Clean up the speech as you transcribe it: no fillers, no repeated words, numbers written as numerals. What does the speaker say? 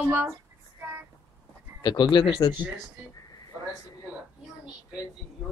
Какво гледаш, дете?